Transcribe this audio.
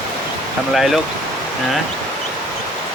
ทำอะไรลูกนะ